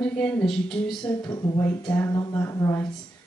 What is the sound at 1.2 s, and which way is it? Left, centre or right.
Speech, centre.